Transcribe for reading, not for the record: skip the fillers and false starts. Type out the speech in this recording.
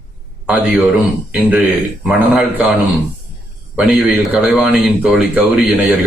ஆகியோரும் இன்று மணநாள் காணும் வணிகவியல் கலைவாணியின் தோழி கௌரி இணையர்கள்.